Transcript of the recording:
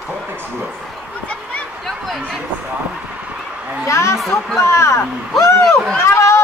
Cortexwurf. Ja, super! Bravo!